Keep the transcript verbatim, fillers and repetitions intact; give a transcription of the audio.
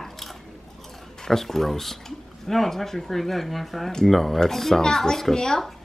That's gross. No, it's actually pretty good. You wanna try it? No, that sounds I do not like disgusting. mayo.